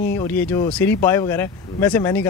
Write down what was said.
और ये जो सिरी पाए वगैरह, वैसे मैं नहीं।